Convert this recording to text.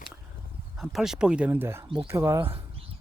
한 80포기 되는데 목표가.